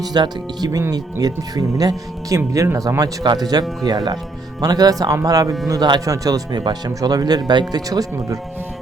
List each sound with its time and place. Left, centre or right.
0.0 s speech: right
0.8 s speech: right
3.0 s speech: right
5.8 s speech: right